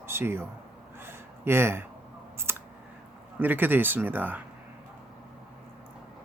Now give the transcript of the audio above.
CEO. 예, 이렇게 되어 있습니다.